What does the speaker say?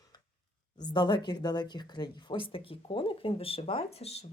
З далеких-далеких країв. Ось такий коник, він вишивається.